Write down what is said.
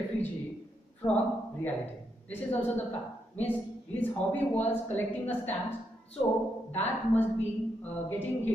Refuge from reality. This is also the fact. Means his hobby was collecting the stamps, so that must be getting him.